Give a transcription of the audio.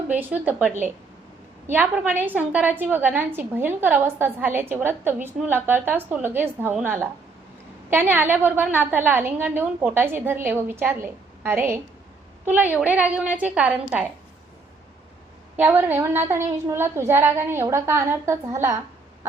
बेशुद्ध पडले. याप्रमाणे शंकराची व गणांची भयंकर अवस्था झाल्याचे वृत्त विष्णूला कळताच तो लगेच धावून आला. त्याने आल्याबरोबर नाथाला आलिंगन देऊन पोटाशी धरले व विचारले, अरे, तुला एवढे रागवण्याचे कारण काय? यावर रेवणनाथाने विष्णूला तुझ्या रागाने एवढा का अनर्थ झाला?